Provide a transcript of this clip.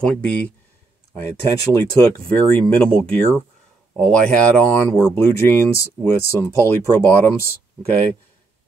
Point B. I intentionally took very minimal gear. All I had on were blue jeans with some polypro bottoms, okay?